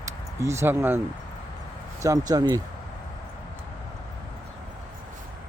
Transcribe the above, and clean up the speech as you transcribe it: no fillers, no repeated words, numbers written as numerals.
이상한 짬짬이.